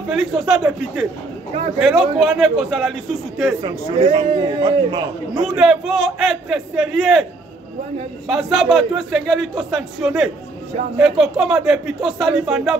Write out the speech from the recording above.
Félix oza député, eloko wana ekozala lisusu te. Nous devons être sérieux. Baza bato esengeli tosanctionne. Ekokoma député, osali mandat.